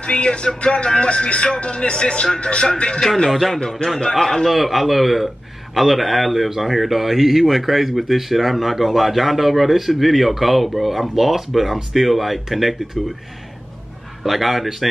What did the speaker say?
Is a problem, must we solve them? This is something. John Doe, John Doe, John Doe. I love the ad libs on here, dog. He went crazy with this shit. I'm not gonna lie. John Doe, bro, this shit video cold, bro. I'm lost, but I'm still like connected to it. Like I understand.